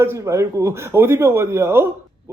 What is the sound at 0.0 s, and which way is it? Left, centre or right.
A man's voice, centre.